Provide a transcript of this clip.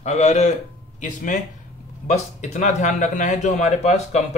अगर इसमें बस इतना ध्यान रखना है, जो हमारे पास।